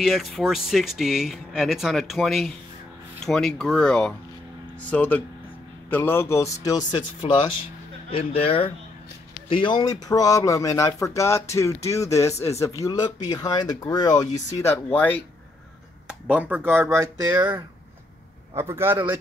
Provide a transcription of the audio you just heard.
GX460, and it's on a 2020 grill. So the logo still sits flush in there. The only problem, and I forgot to do this, is if you look behind the grill, you see that white bumper guard right there. I forgot to let